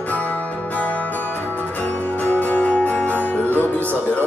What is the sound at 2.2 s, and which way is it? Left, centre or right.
Music, left.